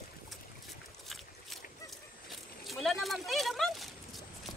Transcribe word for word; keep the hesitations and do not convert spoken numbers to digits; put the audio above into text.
Wala naman tayo laman.